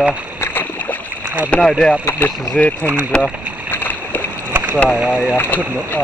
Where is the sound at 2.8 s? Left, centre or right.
Right.